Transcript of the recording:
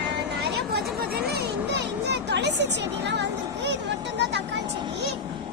நிறைய பொஜ பொஜன்னு இங்க இங்க துளசி செடிலாம் வந்திருக்கு. இது மட்டும் தான் தக்காளி செடி.